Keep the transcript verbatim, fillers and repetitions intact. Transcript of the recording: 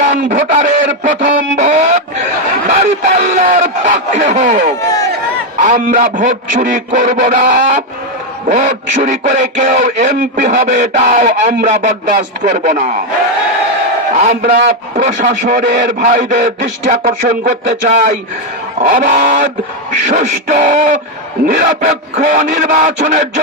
ভোটারের প্রথম ভোট দাঁড়িপাল্লার পক্ষে হোক। আমরা ভোট চুরি করব না। ভোট চুরি করে কেউ এমপি হবে, এটাও আমরা বরদাস্ত করব না। আমরা প্রশাসনের ভাইদের দৃষ্টি আকর্ষণ করতে চাই, অবাধ, সুষ্ঠু, নিরপেক্ষ নির্বাচনের জন্য।